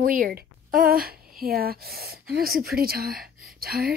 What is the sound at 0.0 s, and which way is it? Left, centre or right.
A woman's voice, right.